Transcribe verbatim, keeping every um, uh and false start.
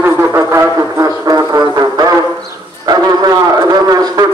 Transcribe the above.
De păcate prin Sfântul Tău, care ne-a renăscut.